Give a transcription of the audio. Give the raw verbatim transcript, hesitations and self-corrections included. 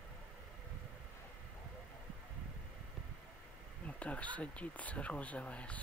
Вот так садится розовое.